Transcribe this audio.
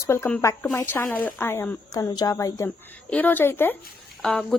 Welcome back to my channel. I'm Tanuja Vaidyam. ఈరోజు అయితే.